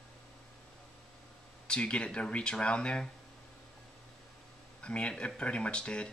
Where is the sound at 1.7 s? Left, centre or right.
Centre.